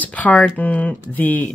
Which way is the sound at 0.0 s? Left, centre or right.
Left.